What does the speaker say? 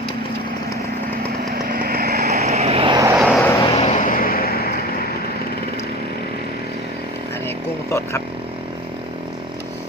อันนี้กุ้งสดครับ